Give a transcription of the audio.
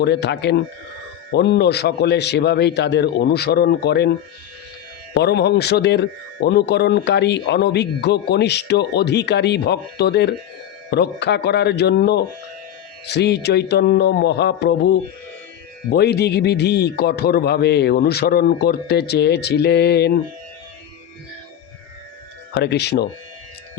করে থাকেন, অন্য সকলে সেভাবেই তাদের অনুসরণ করেন। পরমহংসদের অনুকরণকারী অনভিজ্ঞ কনিষ্ঠ অধিকারী ভক্তদের রক্ষা করার জন্য শ্রী চৈতন্য মহাপ্রভু বৈদিক বিধি কঠোরভাবে অনুসরণ করতে চেয়েছিলেন। হরে কৃষ্ণ।